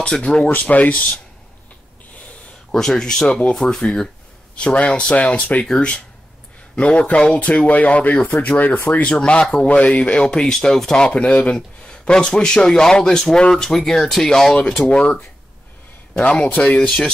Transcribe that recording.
Lots of drawer space. Of course, there's your subwoofer for your surround sound speakers. Norcold two-way RV refrigerator, freezer, microwave, LP stove top and oven. Folks, we show you all this works. We guarantee all of it to work. And I'm going to tell you, this just